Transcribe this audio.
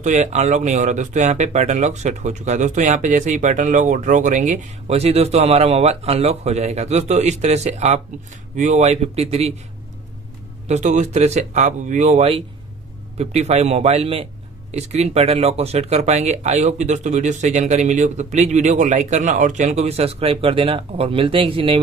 ये अनलॉक नहीं हो रहा। दोस्तों यहाँ पे pattern lock set हो चुका है। दोस्तों यहाँ पे जैसे ही pattern lock draw करेंगे वैसे ही दोस्तों हमारा मोबाइल अनलॉक हो जाएगा। तो दोस्तों इस तरह से आप Vivo Y53 दोस्तों उस तरह से आप Vivo Y55 mobile में screen pattern lock को सेट कर पाएंगे। I hope कि दोस्तों वीडियो से जानकारी मिली हो तो प्लीज वीडियो को लाइक करना और चैनल को भी सब्सक्राइब कर देना। और मिलते हैं किसी नई।